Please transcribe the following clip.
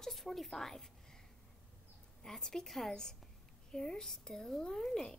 Just 45. That's because you're still learning.